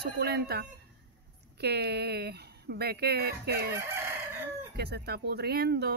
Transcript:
Suculenta que ve que se está pudriendo.